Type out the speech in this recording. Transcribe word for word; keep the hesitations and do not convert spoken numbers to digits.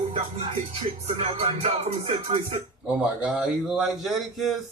That we take trips and I ran down from his head to his hip. Oh my God, he look like Jadakiss.